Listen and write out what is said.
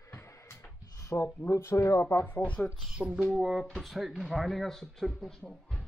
Så jeg er nødt til at bare fortsætte som nu og betale mine regninger i september og sådan noget.